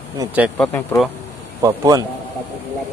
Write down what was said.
Ini jackpot nih bro, babon.